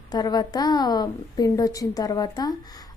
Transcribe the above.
తర్వాత పిండి వచ్చిన తర్వాత.